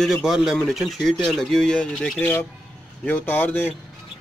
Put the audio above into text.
ये जो बाहर लेमिनेशन शीट है लगी हुई है, ये देख रहे हैं आप, ये उतार दें।